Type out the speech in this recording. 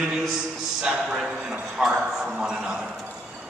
Separate and apart from one another.